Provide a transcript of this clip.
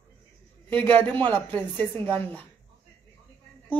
Regardez-moi la princesse Ngan là.